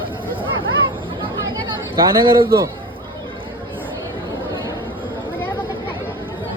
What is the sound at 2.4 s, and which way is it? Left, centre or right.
Speech, centre.